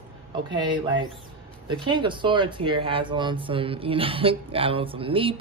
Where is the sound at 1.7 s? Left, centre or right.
Centre.